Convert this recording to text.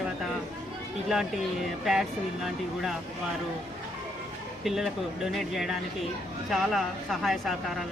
తర్వాత ఇలాంటి ప్యాడ్స్ ఇలాంటివి కూడా వారు పిల్లలకు డొనేట్ చేయడానికి చాలా సహాయ సహకారాలు.